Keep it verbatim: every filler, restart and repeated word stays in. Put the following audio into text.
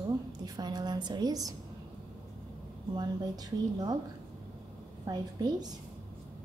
The final answer is one by three log five base.